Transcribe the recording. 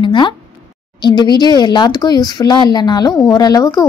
இந்த வீடியோ எல்லாத்துக்கும் யூஸ்ஃபுல்லாக இல்லைனாலும் ஓரளவுக்கு.